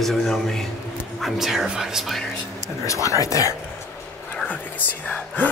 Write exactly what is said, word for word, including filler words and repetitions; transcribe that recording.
Those who know me, I'm terrified of spiders. And there's one right there. I don't know if you can see that.